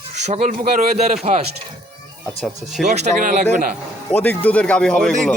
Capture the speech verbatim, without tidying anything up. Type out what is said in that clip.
সকল প্রকার ওয়েদারে ফার্স্ট। আচ্ছা আচ্ছা, দশ টাকা না লাগবে না। অধিক দুধের গাভী হবে এগুলো।